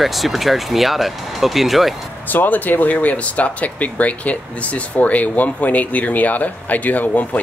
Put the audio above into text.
Supercharged Miata. Hope you enjoy. So on the table here we have a StopTech Big Brake Kit. This is for a 1.8 liter Miata. I do have a 1.6